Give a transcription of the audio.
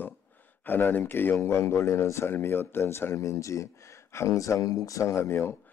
하나님께 영광 돌리는 삶이 어떤 삶인지 항상 묵상하며